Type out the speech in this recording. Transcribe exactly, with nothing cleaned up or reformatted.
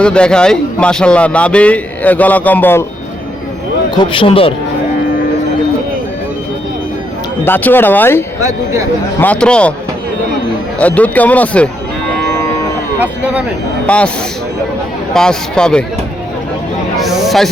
দেখাই, মাশাল্লাহ, নাভি গলা কম্বল খুব সুন্দর। দাঁত কটা ভাই? মাত্র। দুধ কেমন আছে? পাঁচ পাঁচ পাবে। সাইজ।